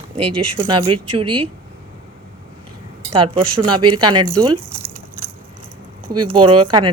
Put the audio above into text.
এই যে সোনাবির চুড়ি, তারপর সোনাবির কানের দুল, খুবই বড় কানের।